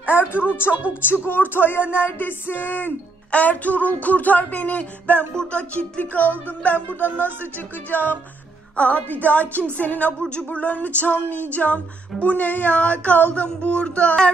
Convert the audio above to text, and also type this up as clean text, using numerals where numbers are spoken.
Ertuğrul çabuk çık ortaya, neredesin? Ertuğrul kurtar beni. Ben burada kilitli kaldım. Ben buradan nasıl çıkacağım? Aa, bir daha kimsenin abur cuburlarını çalmayacağım. Bu ne ya? Kaldım burada.